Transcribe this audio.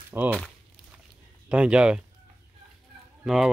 Oh. Estás en llave. No.